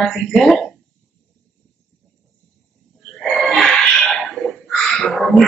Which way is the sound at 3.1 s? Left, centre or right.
Centre.